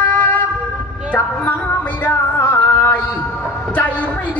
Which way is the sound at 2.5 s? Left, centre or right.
Left.